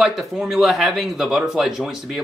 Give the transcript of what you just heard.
Like the formula, having the butterfly joints to be